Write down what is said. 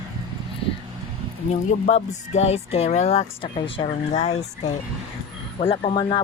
Inyong yubabs, guys, kay relax na kay siya ron, guys, kay wala pa man.